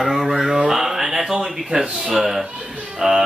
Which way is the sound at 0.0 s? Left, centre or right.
Centre.